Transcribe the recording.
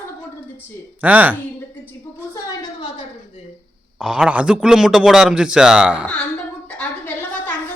போட்டுருந்துச்சு. ஆ. இந்த இப்ப புதுசா வாங்கிட்டு வந்து வாத்தாட்டு இருக்குது. ஆடா, அதுக்குள்ள முட்டை போட ஆரம்பிச்சிருச்சா? ஆமா, அந்த முட்டை அது வெள்ளை வாத்து அங்க.